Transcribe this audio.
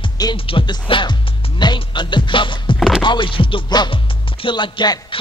Enjoy the sound. Name undercover. Always use the rubber till I got.